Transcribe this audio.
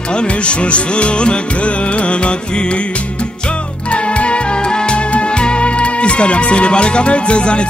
Արեշոշտունը կնակի։ Իսկարյամ սիրելի բարեկամներ, ձեզանից։